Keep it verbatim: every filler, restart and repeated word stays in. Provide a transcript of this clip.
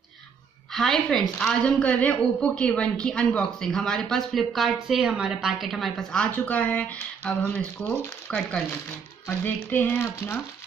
Hi friends, आज हम कर रहे हैं ओप्पो के वन की अनबॉक्सिंग। हमारे पास फ्लिपकार्ट से हमारा पैकेट हमारे पास आ चुका है। अब हम इसको कट कर लेते हैं और देखते हैं अपना।